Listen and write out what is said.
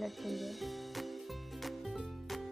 लटकून जाईल.